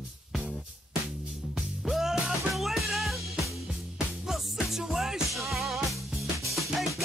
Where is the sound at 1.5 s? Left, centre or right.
Centre.